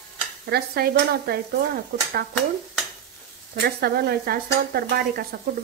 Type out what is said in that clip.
रस्साही बनवता येतो हा कूट टाकून. रस्सा बनवायचा असेल तर बारीक असा कूट.